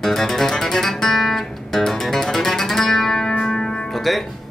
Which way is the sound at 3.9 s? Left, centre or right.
Centre.